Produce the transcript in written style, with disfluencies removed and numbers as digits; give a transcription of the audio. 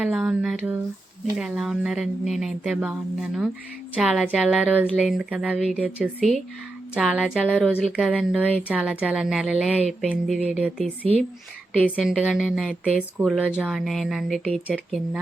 ఎలా ఉన్నారు? మీరు ఎలా ఉన్నారంటే నేనైతే బాగున్నాను. చాలా చాలా రోజులైంది కదా వీడియో చూసి. చాలా చాలా రోజులు కదండి, చాలా చాలా నెలలే అయిపోయింది వీడియో తీసి. రీసెంట్గా నేనైతే స్కూల్లో జాయిన్ అయ్యానండి టీచర్ కింద.